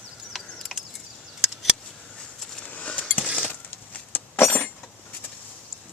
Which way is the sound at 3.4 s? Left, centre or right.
Left.